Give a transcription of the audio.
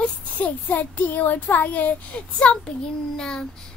Takes a deal and try jumping.